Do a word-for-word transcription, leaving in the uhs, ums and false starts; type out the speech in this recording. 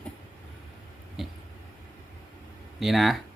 นี่ นี่นะ